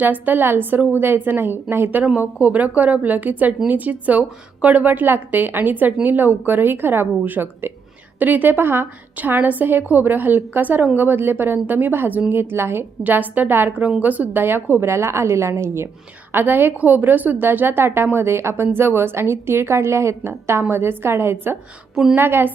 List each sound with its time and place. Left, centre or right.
0.0 s a woman's voice: right
13.0 s a woman's voice: right
14.4 s a woman's voice: right
16.3 s a woman's voice: right